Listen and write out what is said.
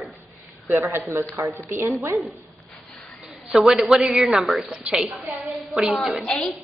Whoever has the most cards at the end wins. So what are your numbers, Chase? What are you doing? 8.